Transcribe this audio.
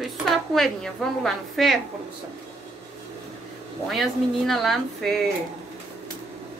Foi só a poeirinha. Vamos lá no ferro, produção? Põe as meninas lá no ferro.